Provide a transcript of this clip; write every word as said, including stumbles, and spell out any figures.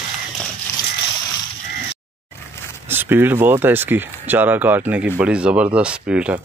Speed बहुत है इसकी चारा काटने की, बड़ी ज़बरदस्त स्पीड है।